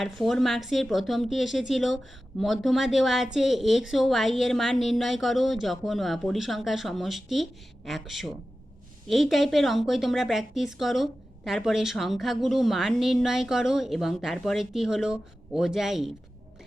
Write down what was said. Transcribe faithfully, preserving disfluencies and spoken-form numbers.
আর four মার্কসের প্রথমটি এসেছিল, মধ্যমা দেওয়া আছে, এক্স ও ওয়াই এর মান নির্ণয় করো যখন পরিসংখ্যা সমষ্টি একশো। এই টাইপের অঙ্কই তোমরা প্র্যাকটিস করো। তারপরে সংখ্যাগুরু মান নির্ণয় করো এবং তারপরেরটি হলো ওজাইভ।